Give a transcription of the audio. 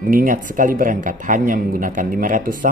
Mengingat sekali berangkat hanya menggunakan 500